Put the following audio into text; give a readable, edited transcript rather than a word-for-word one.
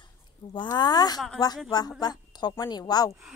Wah, wah, wah, wah, thokmani, wow.